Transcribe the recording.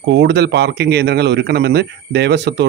കൂടുതൽ പാർക്കിംഗ് കേന്ദ്രങ്ങൾ ഒരുക്കണമെന്ന് ദേവസ്വത്തോട്.